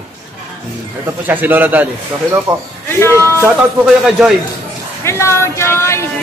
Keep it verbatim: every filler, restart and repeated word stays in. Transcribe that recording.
Hmm, ito po siya, si Lola Dali. So, hello po. Hello. Shoutout po kayo kay Joy. Hello, Joy!